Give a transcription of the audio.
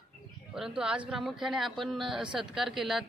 परंतु आज प्रामुख्याने आपण सत्कार केला.